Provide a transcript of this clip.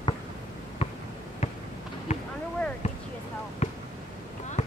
These underwear are itchy as hell. Huh?